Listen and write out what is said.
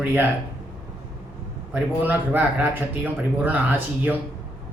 பரிபூர்ண கிருபா கடாட்சத்தையும் பரிபூர்ண ஆசியும்.